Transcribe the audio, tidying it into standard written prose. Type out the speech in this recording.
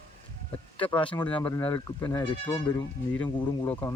ഒറ്റ പ്രാവശ്യം കൊണ്ട് ഞാൻ പറഞ്ഞാൽ പിന്നെ രക്തവും വരും, നീരും കൂടും കൂടൊക്കെ.